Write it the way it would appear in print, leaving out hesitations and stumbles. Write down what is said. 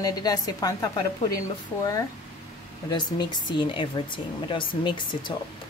I did I say on top of the pudding before? I just mix in everything. I just mix it up.